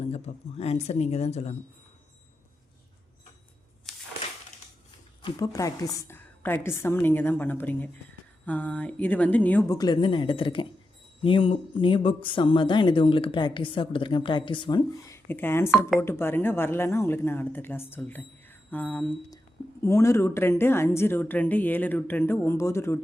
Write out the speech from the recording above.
சொல்லுங்கள் பார்ப்போம். ஆன்சர் நீங்கள் தான் சொல்லணும். இப்போ ப்ராக்டிஸ் சம் நீங்கள் தான் பண்ண போகிறீங்க. இது வந்து நியூ புக்கிலேருந்து நான் எடுத்திருக்கேன். நியூ புக் சம்மை தான் எனது உங்களுக்கு ப்ராக்டிஸாக கொடுத்துருக்கேன். ப்ராக்டிஸ் 1. இதுக்கு ஆன்சர் போட்டு பாருங்கள். வரலன்னா உங்களுக்கு நான் அடுத்த கிளாஸ் சொல்கிறேன். 3 √2, 5 √2, 7 √2, 9 ரூட்.